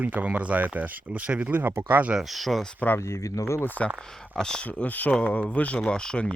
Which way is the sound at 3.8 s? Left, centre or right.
Centre.